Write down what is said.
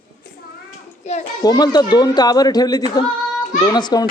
कोमल, तर दोन का बरं ठेवले तिथं? दोनच काऊन?